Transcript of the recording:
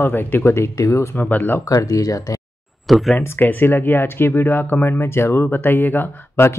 और व्यक्ति को देखते हुए उसमें बदलाव कर दिए जाते हैं। तो फ्रेंड्स, कैसी लगी आज की वीडियो आप कमेंट में ज़रूर बताइएगा। बाकी।